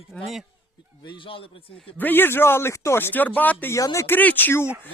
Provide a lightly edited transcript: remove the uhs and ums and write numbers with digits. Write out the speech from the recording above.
Ні. Виїжджали працівники. Виїжджали хто? Щербати, я не кричу.